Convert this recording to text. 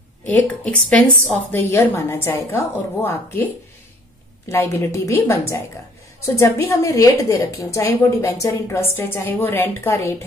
एक expense of the year माना जाएगा और वो आपकी लाइबिलिटी भी बन जाएगा। सो जब भी हमें रेट दे रखी हो, चाहे वो डिबेंचर इंटरेस्ट है, चाहे वो रेंट का रेट।